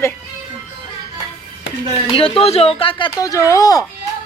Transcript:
이거 또 줘. 까까 또 줘.